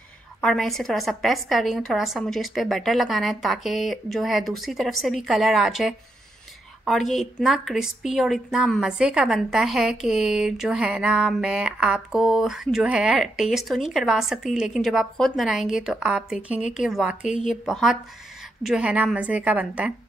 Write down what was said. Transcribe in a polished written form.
और मैं इसे थोड़ा सा प्रेस कर रही हूँ, थोड़ा सा मुझे इस पर बटर लगाना है ताकि जो है दूसरी तरफ से भी कलर आ जाए। और ये इतना क्रिस्पी और इतना मज़े का बनता है कि जो है ना मैं आपको जो है टेस्ट तो नहीं करवा सकती, लेकिन जब आप ख़ुद बनाएंगे तो आप देखेंगे कि वाकई ये बहुत जो है ना मज़े का बनता है।